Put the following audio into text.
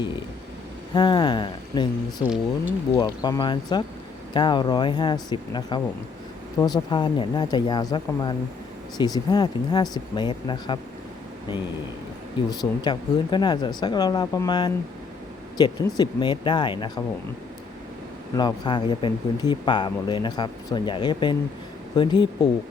510 บวกประมาณสัก 950 นะครับผม ตัวสะพานเนี่ยน่าจะยาวสักประมาณ 45-50 เมตรนะครับ นี่อยู่สูงจากพื้นก็น่าจะสักราวๆประมาณ 7-10 เมตรได้นะครับผม รอบข้างก็จะเป็นพื้นที่ป่าหมดเลยนะครับ ส่วนใหญ่ก็จะเป็นพื้นที่ปลูก